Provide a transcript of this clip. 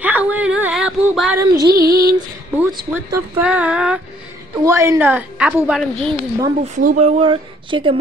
How in the apple bottom jeans, boots with the fur. What in the apple bottom jeans, bumble floober were chicken.